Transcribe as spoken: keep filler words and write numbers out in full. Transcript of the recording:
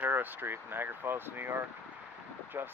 Street, Niagara Falls, New York. Just